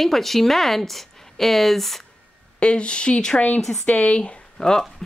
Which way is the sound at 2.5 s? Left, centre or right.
Left.